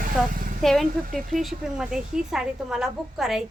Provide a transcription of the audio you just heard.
तर 750 फ्री शिपिंगमध्ये ही साडी तुम्हाला बुक करायची.